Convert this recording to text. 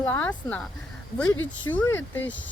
Класна. Ви відчуєте,